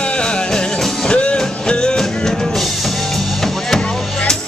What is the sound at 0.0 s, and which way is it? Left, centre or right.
Music, left.